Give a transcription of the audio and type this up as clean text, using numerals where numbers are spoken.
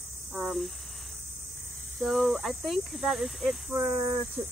So I think that is it for